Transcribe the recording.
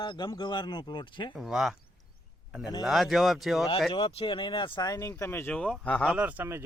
ગમગવારનો plot છે. વાહ, અને લાજવાબ છે હો. લાજવાબ છે અને એના શાઇનિંગ તમે જુઓ, હા, હા. કલર તમે.